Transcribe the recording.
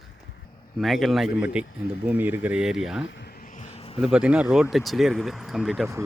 மேய்க்கல் நாயக்கம்பட்டி இந்த பூமி இருக்கிற ஏரியா வந்து பார்த்திங்கன்னா ரோட் டச்சிலே இருக்குது கம்ப்ளீட்டாக.